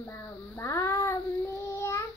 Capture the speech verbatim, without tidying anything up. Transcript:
Mommy.